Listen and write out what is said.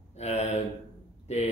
Te.